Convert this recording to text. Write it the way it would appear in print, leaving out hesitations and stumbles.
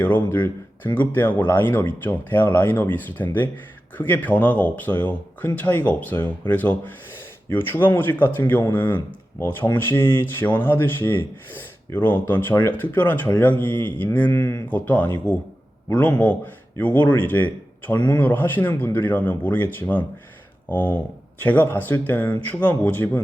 여러분들 등급대하고 라인업 있죠. 대학 라인업이 있을 텐데 크게 변화가 없어요. 큰 차이가 없어요. 그래서 요 추가 모집 같은 경우는 뭐 정시 지원하듯이 이런 어떤 전략, 특별한 전략이 있는 것도 아니고, 물론 뭐 요거를 이제 전문으로 하시는 분들이라면 모르겠지만 제가 봤을 때는 추가 모집은